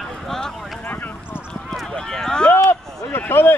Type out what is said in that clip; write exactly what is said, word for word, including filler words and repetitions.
Yep. There you go, Cody.